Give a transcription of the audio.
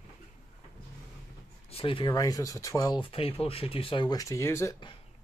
Sleeping arrangements for 12 people, should you so wish to use it.